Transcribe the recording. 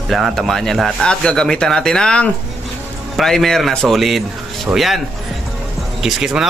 Kailangan tamaan niya lahat. At gagamitan natin ng primer na solid. So yan. Kiss-kiss muna.